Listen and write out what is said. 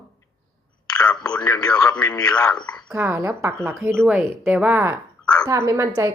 ครับบนอย่างเดียวครับไม่มีล่าง ค่ะ แล้วปักหลักให้ด้วย แต่ว่าถ้าไม่มั่นใจ